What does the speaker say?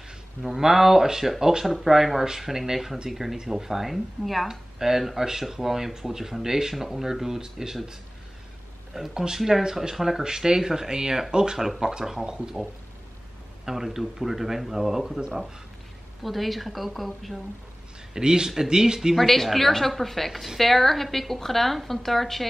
Normaal, als je oogschaduwprimers, vind ik 9 van de 10 keer niet heel fijn. Ja. En als je gewoon bijvoorbeeld je foundation eronder doet, is het... Concealer is gewoon lekker stevig en je oogschaduw pakt er gewoon goed op. En wat ik doe, ik poeder de wenkbrauwen ook altijd af. Deze ga ik ook kopen zo. Ja, die moet je Maar deze kleur is hebben. ook perfect. Fair heb ik opgedaan van Tarte.